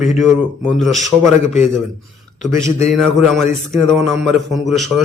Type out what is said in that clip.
Video বন্ধুরা সবার আগে পেয়ে যাবেন। তো বেশি দেরি না করে আমার স্ক্রিনে দেওয়া নাম্বারে ফোন করে সরাসরি।